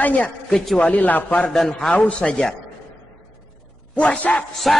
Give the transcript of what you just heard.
Kecuali lapar dan haus saja. Puasa.